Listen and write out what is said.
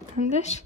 Anders.